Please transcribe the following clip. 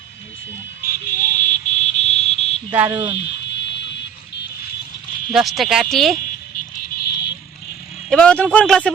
দারুণ। 10 টাকা আটি। এবার তুমি কোন ক্লাসে?